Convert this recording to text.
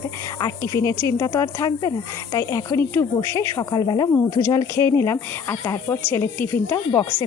আর টিফিনের চিন্তা তো আর থাকবে না। তাই এখন একটু বসে সকালবেলা মধু জল খেয়ে নিলাম, আর তারপর ছেলের টিফিনটা বক্সে।